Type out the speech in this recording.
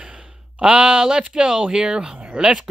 Let's go here. Let's